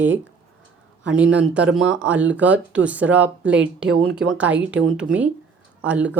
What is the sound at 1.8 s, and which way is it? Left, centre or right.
Speech, right.